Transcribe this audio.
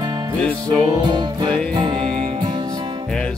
This old place has